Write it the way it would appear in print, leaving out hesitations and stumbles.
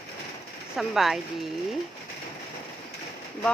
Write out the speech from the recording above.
สำบายดี